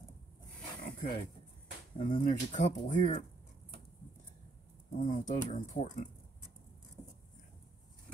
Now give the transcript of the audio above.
Okay, and then there's a couple here. I don't know if those are important.